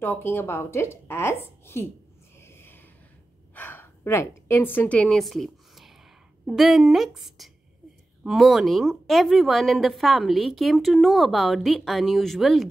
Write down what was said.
Talking about it as he. Right, instantaneously. The next morning, everyone in the family came to know about the unusual